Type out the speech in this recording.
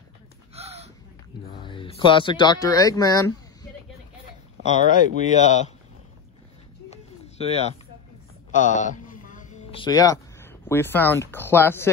Nice. Classic Dr. Eggman. Get it, get it, get it. All right, we found classic.